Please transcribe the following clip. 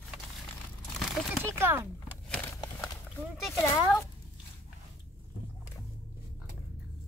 Where's the chicken? Can you take it out?